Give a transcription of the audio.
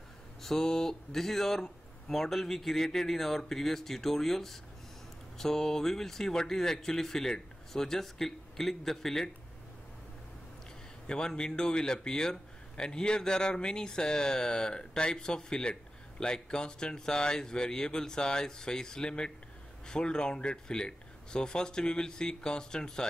So this is our model we created in our previous tutorials. So we will see what is actually fillet. So just click the fillet. One window will appear, and here there are many types of fillet like constant size, variable size, face limit, full rounded fillet. So first we will see constant size.